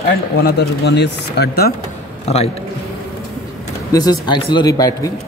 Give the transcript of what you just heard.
And one other one is at the right. This is auxiliary battery.